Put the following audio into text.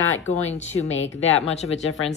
Not going to make that much of a difference.